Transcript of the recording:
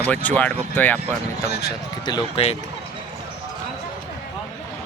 बसची वाट बघतोय आपण. इथं बघू शकता किती लोक आहेत.